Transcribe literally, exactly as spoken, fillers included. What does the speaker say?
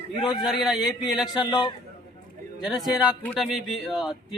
ఈరోజు జరిగిన ఏపీ ఎలక్షన్లో జనసేన కూటమి బి- ఆ,